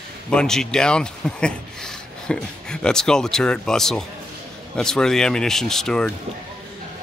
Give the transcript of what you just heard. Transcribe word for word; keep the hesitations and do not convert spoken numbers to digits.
Bungeed down. That's called a turret bustle. That's where the ammunition's stored.